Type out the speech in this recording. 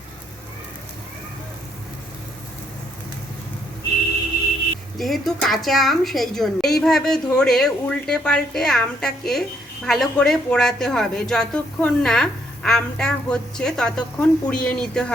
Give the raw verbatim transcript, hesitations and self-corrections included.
যেহেতু কাঁচা আম সেই জন্য এইভাবে ধরে উল্টে পাল্টে আমটাকে ভালো করে পোড়াতে হবে। যতক্ষণ না আমটা হচ্ছে ততক্ষণ পুড়িয়ে নিতে হবে।